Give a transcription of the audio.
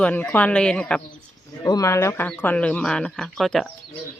ส่วนควานเลนกับ โอมาแล้วค่ะ ควานเลิมมานะคะ ก็จะ